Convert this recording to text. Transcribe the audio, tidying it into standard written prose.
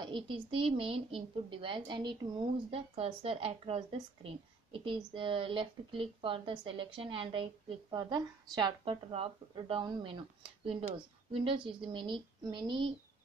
It is the main input device and it moves the cursor across the screen. It is left click for the selection and right click for the shortcut drop down menu. Windows is the many many.